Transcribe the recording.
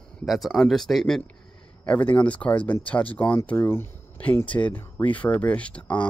That's an understatement. Everything on this car has been touched, gone through, painted, refurbished.